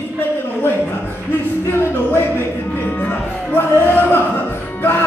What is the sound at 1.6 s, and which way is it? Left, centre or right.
Music, left.